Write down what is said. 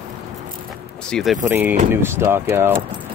See if they put any new stock out.